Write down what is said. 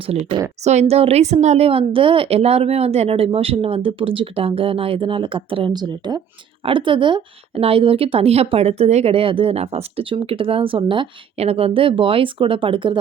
சொல்லிட்டு. ஸோ இந்த ஒரு ரீசன்னாலே வந்து எல்லாருமே வந்து என்னோடய இமோஷனை வந்து புரிஞ்சுக்கிட்டாங்க, நான் எதனால் கத்துறேன்னு சொல்லிட்டு. அடுத்தது, நான் இது வரைக்கும் தனியாக படுத்ததே கிடையாது. நான் ஃபஸ்ட்டு சும் கிட்ட தான் சொன்னேன், எனக்கு வந்து பாய்ஸ் கூட படுக்கிறது.